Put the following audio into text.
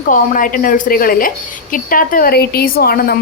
Common ആയിട്ട് നഴ്സറികളിൽ കിട്ടാത്ത വെറൈറ്റീസുമാണ്.